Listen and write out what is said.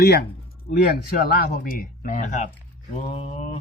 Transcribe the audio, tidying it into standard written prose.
ลี่ยงเชื้อราพวกนี้ แม่น นะครับ โอ้